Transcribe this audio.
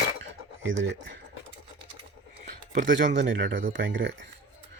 ഇതിൽ പ്രത്യേകിച്ച് ഒന്നും തന്നെ ഇല്ല കേട്ടോ. ഇത് ഭയങ്കര.